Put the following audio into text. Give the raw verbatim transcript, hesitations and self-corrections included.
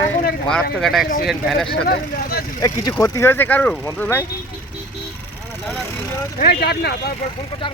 মারাত্মক একটা অ্যাক্সিডেন্ট ভ্যানের সাথে। এ কিছু ক্ষতি হয়েছে কারোর মতো ভাই? এই যাক না। ফোন।